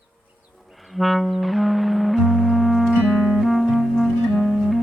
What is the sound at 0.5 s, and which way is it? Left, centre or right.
Music, centre.